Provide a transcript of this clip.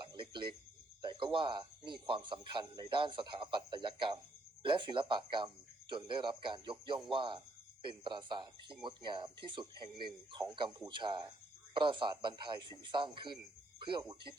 ลังเล็กๆ แต่ก็ว่ามีความสำคัญในด้านสถาปัตยกรรม และศิลปกรรมจนได้รับการยกย่องว่าเป็นปราสาทที่งดงามที่สุดแห่งหนึ่งของกัมพูชา ปราสาทบันทายศรีสร้างขึ้นเพื่ออุทิศ